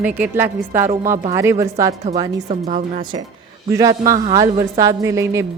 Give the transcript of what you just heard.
અને કેટલાક વિસ્તારોમાં ભારે વરસાદ થવાની સંભાવના છે. ગુજરાતમાં હાલ વરસાદને લઈને.